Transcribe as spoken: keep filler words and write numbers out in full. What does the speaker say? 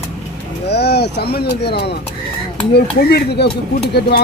சம்மந்தி வந்துக்கிறாங்களாம். இங்கே ஒரு பொண்ணு எடுத்து கூட்டு கேட்டு வாங்க.